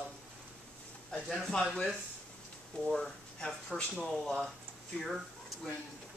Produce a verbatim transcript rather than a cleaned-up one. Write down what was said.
Identify with or have personal uh, fear when.